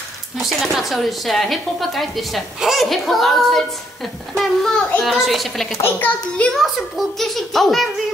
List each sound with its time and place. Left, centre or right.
0.4 s a woman's voice: centre
5.9 s a child's voice: left
6.5 s a woman's voice: centre